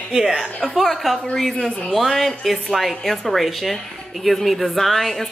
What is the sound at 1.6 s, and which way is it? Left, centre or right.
Speech, centre.